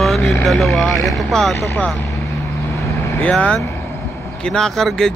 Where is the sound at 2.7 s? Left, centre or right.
Left.